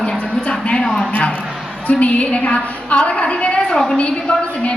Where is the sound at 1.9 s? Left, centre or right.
Left.